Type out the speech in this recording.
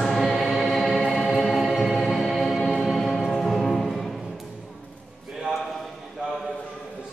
Beatus Dignitatis.